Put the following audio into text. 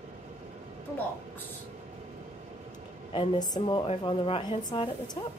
Blocks. And there's some more over on the right hand side at the top.